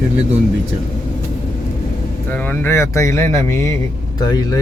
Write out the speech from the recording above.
दोन बीच. तर मंडळी, आता इलय ना मी, तर इलय.